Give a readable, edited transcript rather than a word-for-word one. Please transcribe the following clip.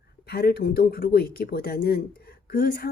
발을 동동 구르고 있기보다는 그